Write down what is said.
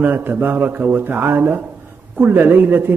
تبارك وتعالى كل ليلة.